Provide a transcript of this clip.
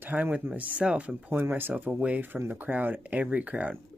Time with myself and pulling myself away from the crowd, every crowd.